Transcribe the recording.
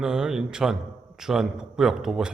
오늘 인천 주안 북부역 도보.